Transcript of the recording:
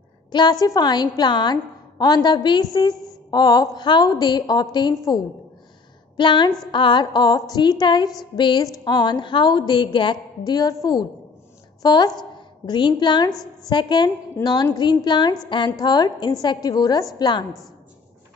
Classifying plant on the basis of how they obtain food. Plants are of three types based on how they get their food. First, green plants, second, non-green plants, and third, insectivorous plants.